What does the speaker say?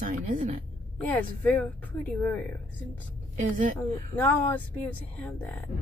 Sign, isn't it? Yeah, it's very pretty rare. Is it? Not a lot of people have that.